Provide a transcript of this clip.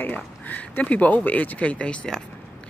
Them people overeducate themselves.